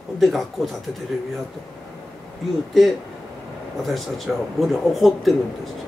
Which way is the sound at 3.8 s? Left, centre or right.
Centre.